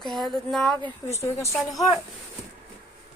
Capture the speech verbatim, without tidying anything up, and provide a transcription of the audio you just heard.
Kan have lidt nakke, hvis du ikke er særlig høj.